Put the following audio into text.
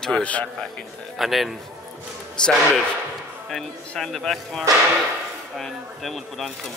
To it. That back into it. And then sand it. And sand it back tomorrow, and then we'll put on some.